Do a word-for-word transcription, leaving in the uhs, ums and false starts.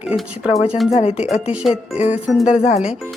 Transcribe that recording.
प्रवचन झाले ते अतिशय सुंदर झाले.